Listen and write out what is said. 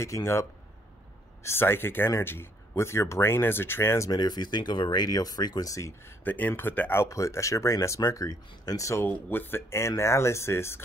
Picking up psychic energy with your brain as a transmitter. If you think of a radio frequency, the input, the output, that's your brain, that's Mercury. And so with the analysis